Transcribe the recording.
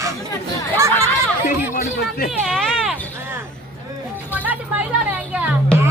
நீ வந்தியே. உன் பொண்டாட்டி மயிலாட எங்க?